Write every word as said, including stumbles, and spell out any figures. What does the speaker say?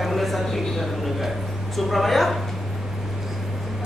Mana satu yang kita nak gunakan. So Pramaya.